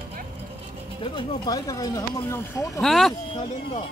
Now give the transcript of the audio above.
Stellt euch mal beide rein, dann haben wir wieder ein Foto für den Kalender.